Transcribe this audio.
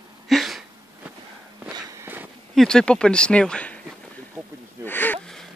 Hier twee poppen in de sneeuw. Twee poppen in de sneeuw.